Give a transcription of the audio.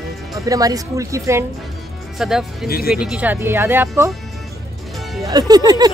और फिर हमारी स्कूल की फ्रेंड सदफ, जिनकी बेटी की शादी है, याद है आपको?